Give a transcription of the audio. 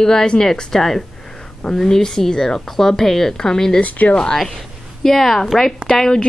You guys next time on the new season of Club Penguin coming this July. Yeah, right, Dino.